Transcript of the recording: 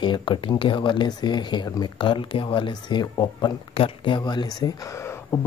Hair cutting के हवाले से, हेयर में कर्ल के हवाले से, ओपन कर्ल के हवाले से और।